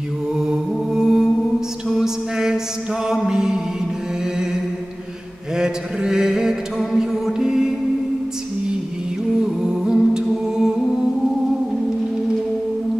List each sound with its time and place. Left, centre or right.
0.3 s mantra: centre
1.9 s a sound: centre
3.1 s music: centre
5.6 s mantra: centre
9.6 s humming: centre